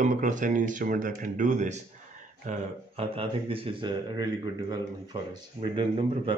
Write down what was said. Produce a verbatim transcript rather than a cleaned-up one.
Come across any instrument that can do this, uh, I, th- I think this is a really good development for us. We've done a number of